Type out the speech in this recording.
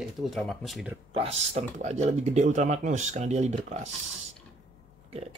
Yaitu Ultra Magnus Leader Class. Tentu aja lebih gede Ultra Magnus karena dia leader class. Oke.